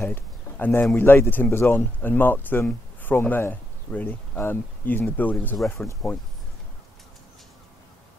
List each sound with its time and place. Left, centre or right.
0.1 s a sound: left
0.9 s speech: left
5.6 s speech: centre